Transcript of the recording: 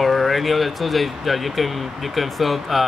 Or any other tools that you can fill.